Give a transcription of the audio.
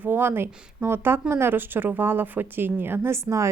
Ну, отак мене розчарувала Фотінія. Не знаю.